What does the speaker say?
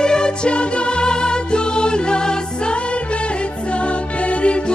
Ci ha dato la salvezza per il tuo.